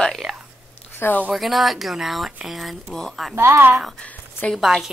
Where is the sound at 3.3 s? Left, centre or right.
Right.